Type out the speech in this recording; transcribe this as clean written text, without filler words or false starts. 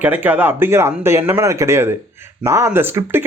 கிடைக்காதா அப்படிங்கிற அந்த எண்ணமே எனக்கு கிடையாது. நான் அந்த ஸ்கிரிப்ட்.